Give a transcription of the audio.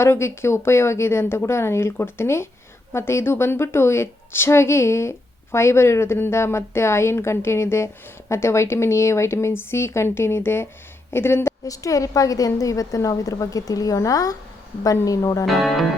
ಆರೋಗ್ಯಕ್ಕೆ ಉಪಯೋಗ ಇದೆ ಅಂತ ಕೂಡ ನಾನು ಹೇಳ್ಕೊಡ್ತೀನಿ. ಮತ್ತು ಇದು ಬಂದ್ಬಿಟ್ಟು ಹೆಚ್ಚಾಗಿ ಫೈಬರ್ ಇರೋದ್ರಿಂದ ಮತ್ತು ಐರನ್ ಕಂಟೆಂಟ್ ಇದೆ, ಮತ್ತು vitamin A, vitamin C content ಇದೆ. ಇದರಿಂದ ಎಷ್ಟು ಹೆಲ್ಪ್ ಆಗಿದೆ ಎಂದು ಇವತ್ತು ನಾವು ಇದ್ರ ಬಗ್ಗೆ ತಿಳಿಯೋಣ, ಬನ್ನಿ ನೋಡೋಣ.